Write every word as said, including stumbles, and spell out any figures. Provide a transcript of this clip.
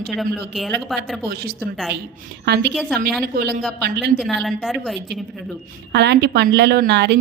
ఉంచడంలో కీలక పాత్ర పోషిస్తుంటాయి. అందుకే సమయానుకూలంగా పండ్లను తినాలంటారు వైద్య నిపుణులు. అలాంటి పండ్లలో నారింజ.